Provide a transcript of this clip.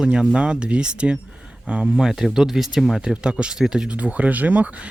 На 200 метрів, до 200 метрів. Також світить в двох режимах.